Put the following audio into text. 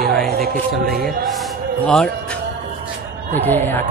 देखिए चल रही है। और देखिए यहाँ।